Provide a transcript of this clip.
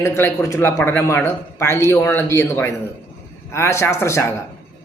രേണുക്കളെക്കുറിച്ചുള്ള പഠനമാണ് പാലിയോളജി എന്ന് പറയുന്നത്, ആ ശാസ്ത്രശാഖ.